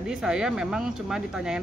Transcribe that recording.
Jadi saya memang cuma ditanyain.